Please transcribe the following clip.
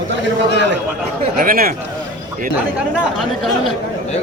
రవేనా?